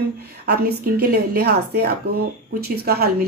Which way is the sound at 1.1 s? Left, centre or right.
Right.